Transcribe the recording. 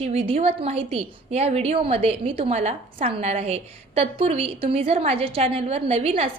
विधिवत माहिती या व्हिडिओमध्ये मी तुम्हाला सांगणार आहे. तत्पूर्वी तुम्ही जर माझ्या चॅनलवर नवीन असाल.